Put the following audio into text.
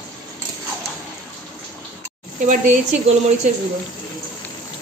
এবার দিয়ে দিচ্ছি গোলমরিচের গুঁড়ো।